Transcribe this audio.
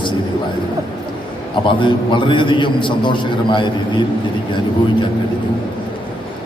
സീനുകളായിരുന്നു. അപ്പം അത് വളരെയധികം സന്തോഷകരമായ രീതിയിൽ എനിക്ക് അനുഭവിക്കാൻ കഴിഞ്ഞു.